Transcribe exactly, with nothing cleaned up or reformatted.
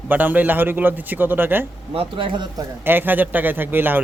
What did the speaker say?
But আমরা এই লাহোরিগুলো দিচ্ছি কত টাকায়? মাত্র এক হাজার টাকা। এক হাজার টাকায় থাকবে এই লাহোরি।